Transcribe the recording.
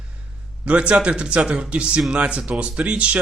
20-30-х років 17 сторіччя.